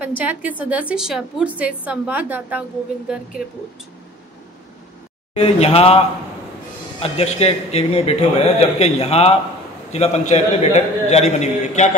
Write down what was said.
पंचायत के सदस्य। शाहपुर से संवाददाता गोविंद गर्ग की रिपोर्ट। यहाँ अध्यक्ष के केबिन में बैठे हुए हैं, जबकि यहाँ जिला पंचायत में बैठक जारी बनी हुई है। क्या?